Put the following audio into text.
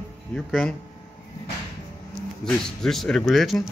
You can this regulating.